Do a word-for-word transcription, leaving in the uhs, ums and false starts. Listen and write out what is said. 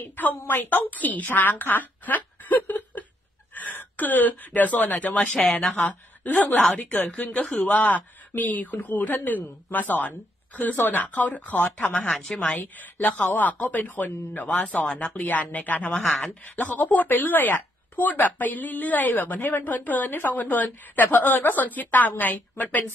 ทำไมต้องขี่ช้างคะฮะ คือเดี๋ยวโซนอาจจะมาแชร์นะคะ เรื่องราวที่เกิดขึ้นก็คือว่ามีคุณครูท่านหนึ่งมาสอน คือโซนอะเข้าคอร์สทำอาหารใช่ไหม แล้วเขาอะก็เป็นคนแบบว่าสอนนักเรียนในการทำอาหาร แล้วเขาก็พูดไปเรื่อยอะพูดแบบไปเรื่อยๆแบบเหมือนให้มันเพลินๆให้ฟังเพลินๆแต่เผอิญว่าโซนคิดตามไง มันเป็น